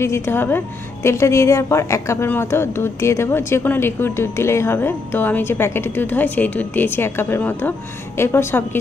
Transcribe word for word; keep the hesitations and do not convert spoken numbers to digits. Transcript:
দিতে হবে। তেলটা দিয়ে দেওয়ার পর এক কাপের মতো দুধ দিয়ে দেবো, যে কোনো লিকুইড দুধ দিলেই হবে। তো আমি যে প্যাকেটে দুধ হয় সেই দুধ দিয়েছি এক কাপের মতো। এরপর সব কিছু।